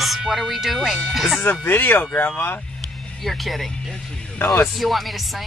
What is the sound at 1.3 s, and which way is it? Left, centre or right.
Speech, left.